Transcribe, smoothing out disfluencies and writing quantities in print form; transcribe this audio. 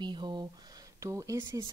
भी हो, तो इस।